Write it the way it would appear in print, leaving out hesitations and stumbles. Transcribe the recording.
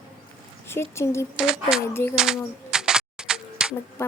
Shit, hindi pala pwede ka magpa.